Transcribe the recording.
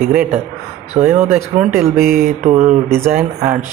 Integrator. So aim of the experiment will be to design and